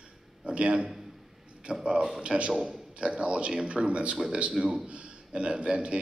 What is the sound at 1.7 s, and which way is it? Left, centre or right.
Speech, right.